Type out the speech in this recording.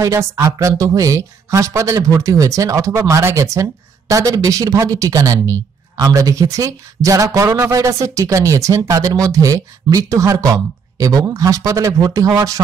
Virus আক্রান্ত হয়ে হাসপাতালে ভর্তি হয়েছেন অথবা মারা গেছেন, তাদের বেশিরভাগই টিকা নেননি। আমরা দেখেছি যারা করোনা ভাইরাসের টিকা নিয়েছেন তাদের মধ্যে মৃত্যুহার কম এবং হাসপাতালে ভর্তি হওয়ার।